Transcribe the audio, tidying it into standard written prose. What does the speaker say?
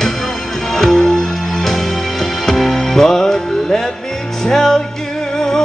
But let me tell you.